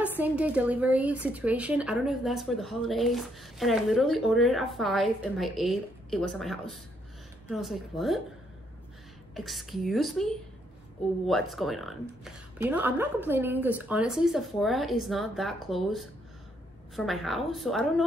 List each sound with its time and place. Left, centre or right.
0.2 s a woman's voice: centre
9.3 s a woman's voice: centre
11.2 s a woman's voice: centre